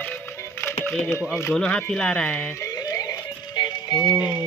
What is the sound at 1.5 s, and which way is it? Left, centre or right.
Speech, centre.